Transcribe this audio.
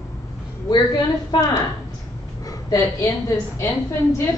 We're going to find that in this infundibulum,